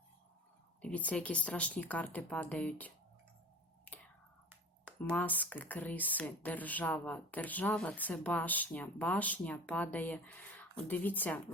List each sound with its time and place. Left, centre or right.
0.8 s speech: centre
5.1 s speech: centre